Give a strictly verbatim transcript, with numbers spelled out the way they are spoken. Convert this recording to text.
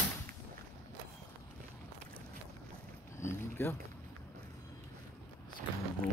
There you go. It's got a little